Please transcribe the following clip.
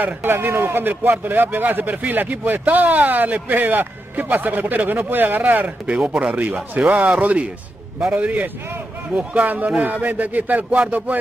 Landino buscando el cuarto, le va a pegar ese perfil, aquí puede estar, le pega. ¿Qué pasa con el portero que no puede agarrar? Pegó por arriba, se va Rodríguez. Va Rodríguez buscando nuevamente, aquí está el cuarto, puede.